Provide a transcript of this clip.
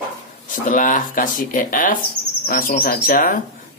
Setelah kasih EF, langsung saja.